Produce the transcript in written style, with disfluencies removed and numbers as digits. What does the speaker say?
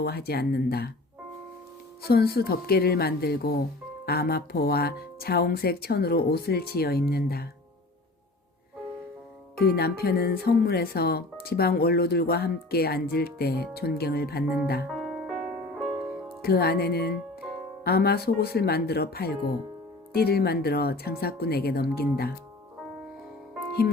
하지 않는다. 손수 덮개를 만들고 아마포와 자홍색 천으로 옷을 지어 입는다. 그 남편은 성문에서 지방 원로들과 함께 앉을 때 존경을 받는다. 그 아내는 아마 속옷을 만들어 팔고 띠를 만들어 장사꾼에게 넘긴다. 힘.